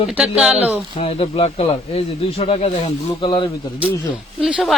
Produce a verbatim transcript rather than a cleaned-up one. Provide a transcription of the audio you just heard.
এটা কালো। হ্যাঁ, এটা ব্ল্যাক কালার। এই যে দুইশো টাকা দেখেন, ব্লু কালারের ভিতরে দুইশো। এগুলি সব।